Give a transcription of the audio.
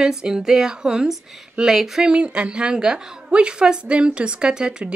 In their homes, like famine and hunger, which forced them to scatter to